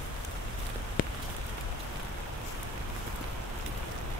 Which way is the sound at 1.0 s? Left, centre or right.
Left.